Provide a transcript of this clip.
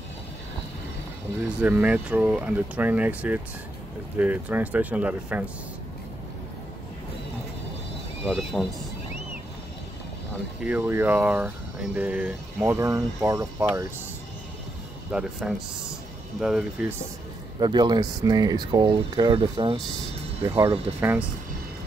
This is the metro and the train exit at the train station La Défense. La Défense. And here we are in the modern part of Paris, La Défense. That edifice, that building's name is called Cœur Défense, the Heart of Defense.